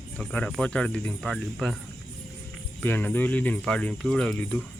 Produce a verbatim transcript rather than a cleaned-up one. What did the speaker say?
તો ઘરે પહોંચાડી દીધી ને પાડી બેને દોઈ લીધી ને પાડીને પીવડાવી લીધું.